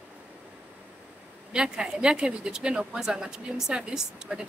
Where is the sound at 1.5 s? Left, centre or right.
Centre.